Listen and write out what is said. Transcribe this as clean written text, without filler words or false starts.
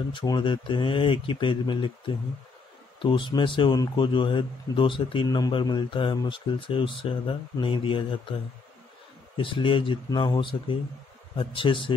छोड़ देते हैं या एक ही पेज में लिखते हैं, तो उसमें से उनको जो है 2 से 3 नंबर मिलता है मुश्किल से, उससे ज़्यादा नहीं दिया जाता है। इसलिए जितना हो सके अच्छे से।